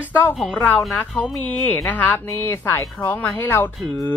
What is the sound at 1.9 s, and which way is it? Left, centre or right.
Speech, left.